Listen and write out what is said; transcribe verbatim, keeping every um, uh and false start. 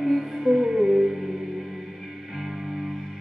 Before you.